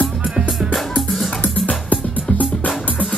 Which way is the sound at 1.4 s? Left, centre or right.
Left.